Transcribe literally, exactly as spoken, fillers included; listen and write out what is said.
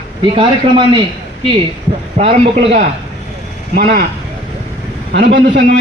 ఈ కార్యక్రమానికి ప్రారంభకులుగా మన అనుబంధ సంఘం.